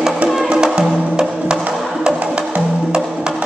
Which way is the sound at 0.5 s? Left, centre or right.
Centre.